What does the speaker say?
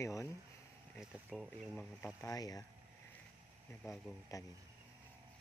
Ngayon, ito po yung mga papaya na bagong tanim.